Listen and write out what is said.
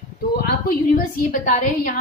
तो आपको यूनिवर्स ये बता रहे हैं यहाँ।